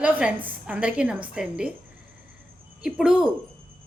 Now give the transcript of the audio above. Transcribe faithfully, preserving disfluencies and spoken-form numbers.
Hello friends, అందరికీ నమస్తే అండి. ఇప్పుడు.